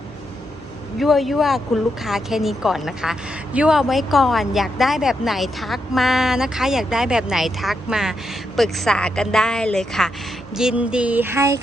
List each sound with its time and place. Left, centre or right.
0.9 s speech: centre